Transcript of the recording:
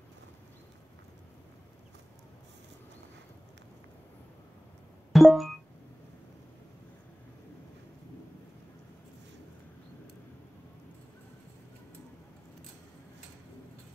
(no speech)